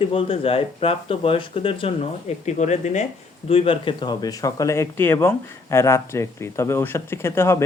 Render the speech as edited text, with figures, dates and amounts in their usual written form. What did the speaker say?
বলতে যাই, প্রাপ্ত বয়স্কদের জন্য একটি করে দিনে দুইবার খেতে হবে, সকালে একটি এবং রাত্রে একটি। তবে ঔষধটি খেতে হবে।